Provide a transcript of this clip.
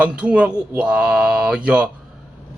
관통을 하고, 와, 야.